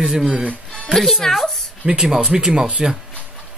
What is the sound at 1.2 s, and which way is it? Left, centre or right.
Speech, centre.